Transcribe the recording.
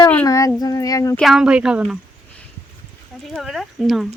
না, একজন একজন কি আমার ভাই খাবে না? ঠিক হবে না? না।